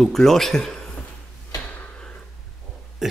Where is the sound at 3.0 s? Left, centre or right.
Centre.